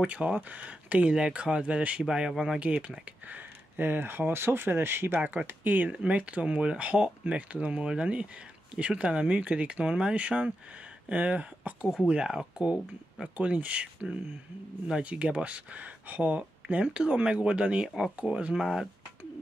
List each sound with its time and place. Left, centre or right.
0.0 s speech: right; by 2.6 s centre
2.6 s speech: right
3.3 s a sound: right
4.3 s speech: right
5.5 s speech: right
5.9 s speech: right
12.1 s speech: centre
13.4 s speech: right
17.8 s speech: centre
18.2 s speech: centre